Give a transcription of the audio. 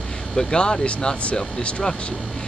But God is not self-destruction.